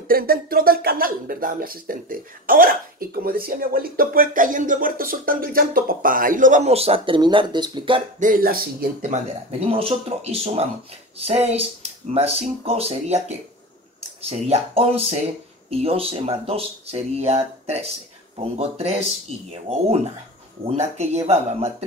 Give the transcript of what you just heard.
Dentro del canal, ¿verdad, mi asistente? Ahora, y como decía mi abuelito, pues cayendo muerto, soltando el llanto, papá. Y lo vamos a terminar de explicar de la siguiente manera. Venimos nosotros y sumamos. 6 más 5 sería ¿qué? Sería 11, y 11 más 2 sería 13. Pongo 3 y llevo una. Una que llevaba más 3.